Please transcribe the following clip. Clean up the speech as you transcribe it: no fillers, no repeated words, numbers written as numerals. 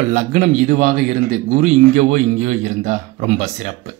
லக்னம் இதுவாக இருந்து குரு இங்கேவோ இங்கேயோ இருந்தா ரொம்ப சிறப்பு.